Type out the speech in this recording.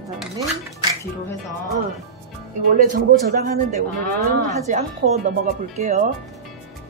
그다음에 뒤로 해서. 이거 원래 정보 저장하는데 오늘은 하지 않고 넘어가 볼게요.